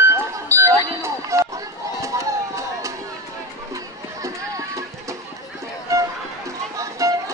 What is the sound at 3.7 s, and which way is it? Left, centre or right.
Music, right.